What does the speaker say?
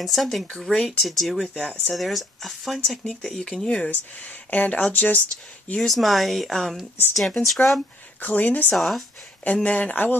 And something great to do with that. So there's a fun technique that you can use. And I'll just use my Stampin' Scrub, clean this off, and then I will